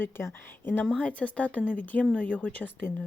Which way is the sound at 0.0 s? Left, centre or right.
Left.